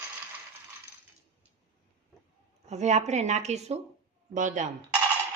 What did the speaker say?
હવે આપણે નાખીશું બદામ.